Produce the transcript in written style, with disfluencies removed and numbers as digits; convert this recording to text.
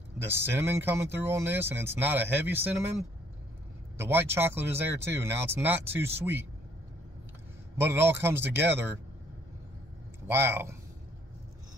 The cinnamon coming through on this, and it's not a heavy cinnamon. The white chocolate is there too. Now, it's not too sweet, but it all comes together. Wow.